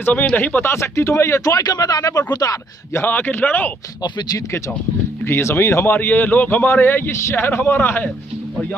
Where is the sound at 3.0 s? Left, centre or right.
Left.